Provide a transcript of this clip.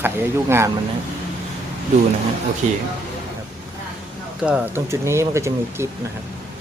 ขอายุงานมันนะ ดูนะฮะโอเคครับ ก็ตรงจุดนี้มันก็จะมีกิฟนะครับ